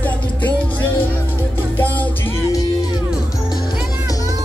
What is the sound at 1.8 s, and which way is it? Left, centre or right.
Music, left.